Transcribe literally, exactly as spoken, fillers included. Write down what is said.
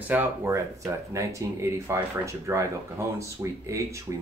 Out. We're at uh, nineteen eighty-five Friendship Drive, El Cajon, Suite H. We